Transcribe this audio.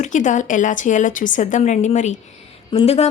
కి దాల్ ఎలా చేయాలో చూసేద్దాం రండి. మరి ముందుగా.